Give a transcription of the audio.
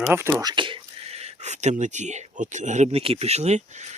Брав трошки в темноті. От грибники пішли.